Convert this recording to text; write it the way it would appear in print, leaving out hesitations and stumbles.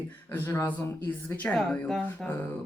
Ж разом із звичайною.